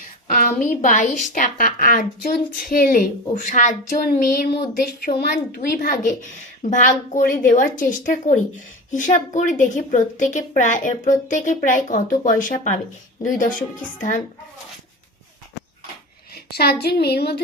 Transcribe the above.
আমি 22 টাকা আটজন ছেলে ও সাতজন মেয়ের মধ্যে সমান দুই ভাগে ভাগ করে দেওয়ার চেষ্টা করি। হিসাব করে দেখি প্রত্যেকে প্রায় কত পয়সা পাবে। দুই দশমিক স্থান। সাতজন মেয়ের মধ্যে।